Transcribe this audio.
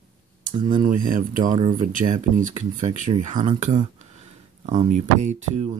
And then we have Daughter of a Japanese Confectionery, Hanaka. You pay 2.